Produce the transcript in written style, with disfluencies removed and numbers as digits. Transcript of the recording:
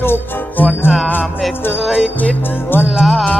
ลูกก่อนหาไม่เคยคิดลวนลา